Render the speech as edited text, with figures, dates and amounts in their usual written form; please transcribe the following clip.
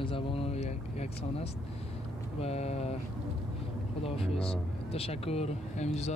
زبان یکسان است و خداحافظ. تشکر. همینجا.